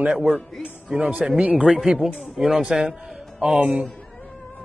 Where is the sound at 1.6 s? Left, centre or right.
Centre.